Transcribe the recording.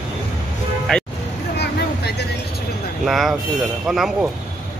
না, অসুবিধা নাই। ও নাম কো?